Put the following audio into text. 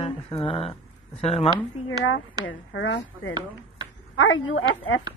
Sino, ma'am? Si Russell. Russell. Russell.